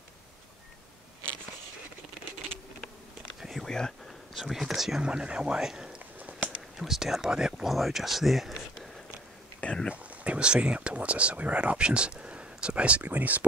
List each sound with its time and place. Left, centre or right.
3.3 s a sound: centre
3.6 s speech: centre
4.4 s speech: centre
5.0 s speech: centre
7.6 s speech: centre
9.8 s speech: right